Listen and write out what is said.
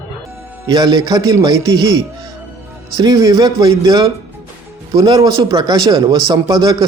या लेखातील माहिती ही श्री विवेक वैद्य, पुनर्वसू प्रकाशन व संपादक.